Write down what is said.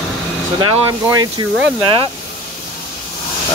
So now I'm going to run that.